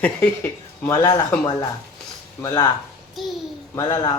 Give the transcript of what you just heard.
मला लाव, मला मला मला लाव.